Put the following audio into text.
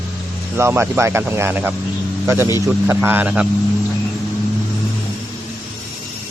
เรามาอธิบายการทำงานนะครับ ก็จะมีชุดคาถานะครับ